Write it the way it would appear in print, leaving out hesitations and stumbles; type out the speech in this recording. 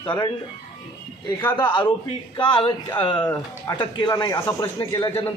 कारण एखादा आरोपी का अटक केला नाही असा प्रश्न केल्याच्या नंतर.